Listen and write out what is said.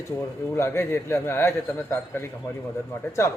ચોર એવું લાગે છે, એટલે અમે આવ્યા છે, તમે તાત્કાલિક અમારી મદદ માટે ચાલો.